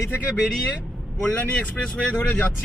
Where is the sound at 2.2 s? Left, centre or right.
Left.